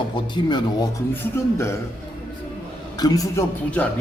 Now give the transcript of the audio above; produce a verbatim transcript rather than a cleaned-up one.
버티면 와, 금수저인데. 금수저 부자.